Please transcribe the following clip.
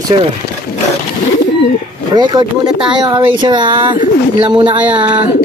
Sir. Record muna tayo, ka-racer ha. Ilan muna kaya.